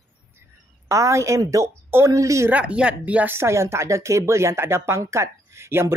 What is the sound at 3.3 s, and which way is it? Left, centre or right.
Speech, right.